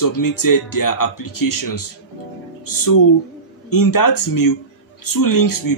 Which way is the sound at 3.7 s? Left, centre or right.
Left.